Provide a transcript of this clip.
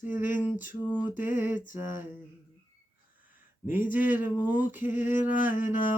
Ceiling ছুঁতে চায়, নিজের মুখের আয়না।